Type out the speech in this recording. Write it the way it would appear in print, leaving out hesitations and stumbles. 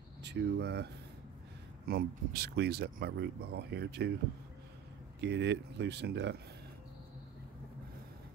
I'm gonna squeeze up my root ball here too, get it loosened up.